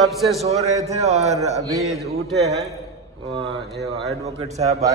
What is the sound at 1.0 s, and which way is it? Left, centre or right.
Speech, right.